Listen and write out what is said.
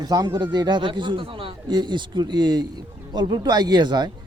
জাম করে দিয়ে এটা হাতে কিছু স্কুল অল্প একটু এগিয়ে যায়।